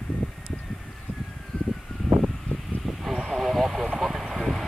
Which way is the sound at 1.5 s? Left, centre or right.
Left.